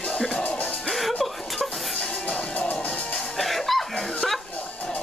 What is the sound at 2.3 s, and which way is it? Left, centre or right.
Music, left.